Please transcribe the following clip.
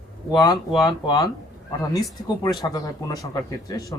1 1 1, অর্থাৎ নিচ থেকে উপরে সাজাতে হয় পূর্ণ সংখ্যার ক্ষেত্রে।